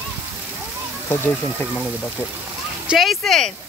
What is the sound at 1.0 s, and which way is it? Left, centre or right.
Speech, left.